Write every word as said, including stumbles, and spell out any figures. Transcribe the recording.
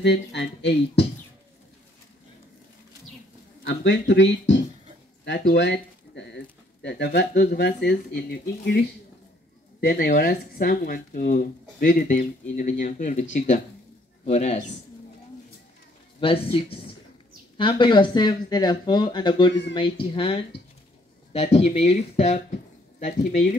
And eight. I'm going to read that word, the, the, the, those verses in English. Then I will ask someone to read them in Runyankore Rukiga for us. Verse six. Humble yourselves therefore under God's mighty hand, that he may lift up, that he may lift.